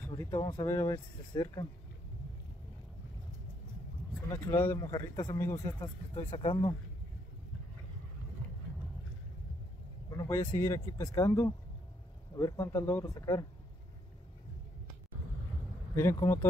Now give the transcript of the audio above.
Ahorita vamos a ver si se acercan. Es una chulada de mojarritas, amigos, estas que estoy sacando. Bueno, voy a seguir aquí pescando. A ver cuántas logro sacar. Miren cómo todo.